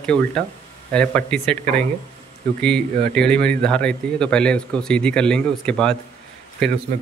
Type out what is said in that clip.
के उल्टा पहले पट्टी सेट करेंगे, क्योंकि टेढ़ी मेढ़ी धार रहती है, तो पहले उसको सीधी कर लेंगे, उसके बाद फिर उसमें।